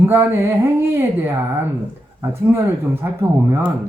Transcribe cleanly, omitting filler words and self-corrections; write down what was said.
인간의 행위에 대한 측면을 좀 살펴보면.